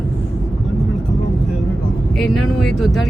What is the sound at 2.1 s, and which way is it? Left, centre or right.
Speech, centre.